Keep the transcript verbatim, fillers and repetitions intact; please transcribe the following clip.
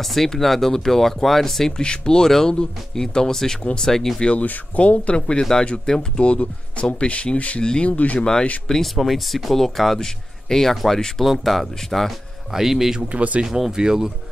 Sempre nadando pelo aquário, sempre explorando, então vocês conseguem vê-los com tranquilidade o tempo todo. São peixinhos lindos demais, principalmente se colocados em aquários plantados, tá? Aí mesmo que vocês vão vê-lo.